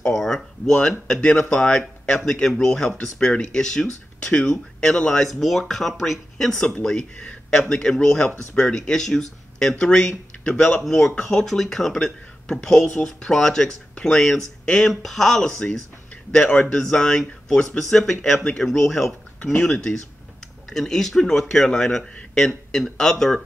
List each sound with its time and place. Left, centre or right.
0.1 s a sound: centre
1.0 s speech: centre
5.2 s speech: centre
10.4 s speech: centre
10.9 s speech: centre